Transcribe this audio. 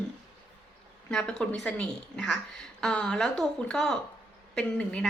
นะเป็นคนมีเสน่ห์นะคะแล้วตัวคุณก็เป็นหนึ่งใน